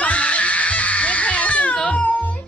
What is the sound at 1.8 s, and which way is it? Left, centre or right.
Music, left.